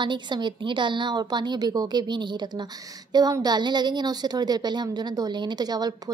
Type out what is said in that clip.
पानी के समेत नहीं डालना और पानी में भिगो के भी नहीं रखना। जब हम डालने लगेंगे ना उससे थोड़ी देर पहले हम जो ना धो लेंगे, नहीं तो चावल।